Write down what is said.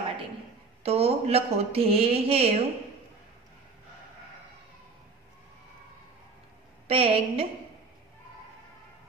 માટેની. તો લખો, they have packed.